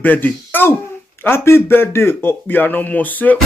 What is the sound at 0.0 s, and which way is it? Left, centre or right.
Speech, left.